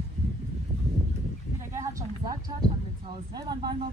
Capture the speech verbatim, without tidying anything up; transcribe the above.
Wie der Gerhard schon gesagt hat, haben wir zu Hause selber einen Weinbau.